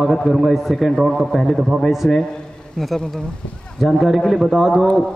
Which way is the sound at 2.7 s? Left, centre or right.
Centre.